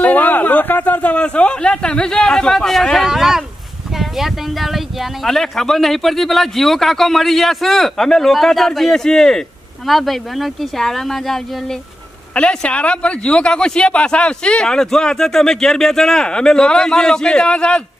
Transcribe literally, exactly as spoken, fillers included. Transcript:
લોકાચાર જવા છો. અલે તમે જો એને બાત તૈયાર છે. બે ત્રણ દાડા ગયા નહીં. અલે ખબર નહીં પડતી, પેલા જીવો કાકો મરી ગયા છે. અમે લોકાચાર જઈએ છીએ. અમારા ભાઈબંધો કે શાળામાં જ આવજો લે. અલે શાળા પર જીવો કાકો છીએ પાછા આવશે. તાણે જો આજે તમે ઘેર બે જણા, અમે લોકો જઈએ છીએ. જવા.